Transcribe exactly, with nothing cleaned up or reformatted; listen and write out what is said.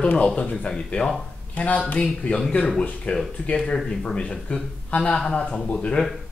또는 어떤 증상이 있대요? Cannot link, 연결을 못 시켜요. Together the information, 그 하나하나 정보들을.